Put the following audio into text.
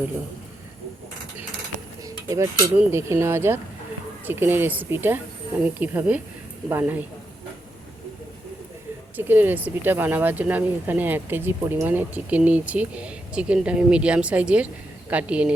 রইল। এবার চলুন দেখে নেওয়া যাক চিকেনের রেসিপিটা আমি কিভাবে বানাই। চিকেনের রেসিপিটা বানাবার জন্য আমি এখানে 1 কেজি পরিমাণে চিকেন নিয়েছি। চিকেনটা আমি মিডিয়াম সাইজের কাটিয়ে।